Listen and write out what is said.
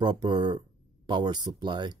proper power supply.